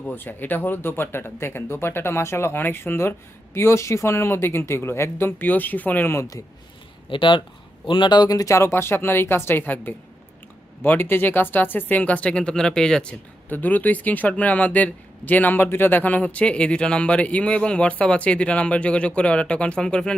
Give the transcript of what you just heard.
পৌঁছায়। এটা হলো দোপাট্টাটা, দেখেন দোপাট্টাটা মাশাআল্লাহ অনেক সুন্দর, পিওর শিফনের মধ্যে কিন্তু এগুলো একদম পিওর শিফনের মধ্যে। এটার ওড়নাটাও কিন্তু চারোপাশে আপনার এই কাজটাই থাকবে, বডিতে যে কাজটা আছে সেম কাজটা কিন্তু আপনারা পেয়ে যাচ্ছেন। তো দ্রুত স্ক্রিনশট মেরে আমাদের যে নাম্বার দুইটা দেখানো হচ্ছে এই দুইটা নাম্বারে ইমো এবং হোয়াটসঅ্যাপ আছে, এই দুইটা নাম্বারে যোগাযোগ করে অর্ডারটা কনফার্ম করে ফেলেন।